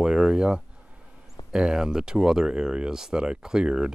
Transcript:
Area and the two other areas that I cleared.